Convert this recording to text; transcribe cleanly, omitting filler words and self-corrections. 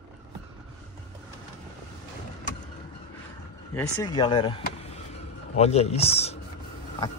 E é isso aí, galera. Olha isso. A